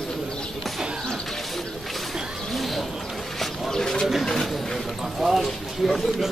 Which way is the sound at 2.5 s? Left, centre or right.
Centre.